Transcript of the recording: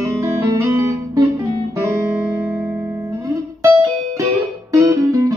(no speech)